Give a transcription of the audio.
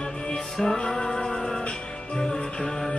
있어.